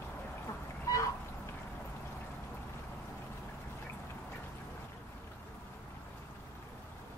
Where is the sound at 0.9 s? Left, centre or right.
Left.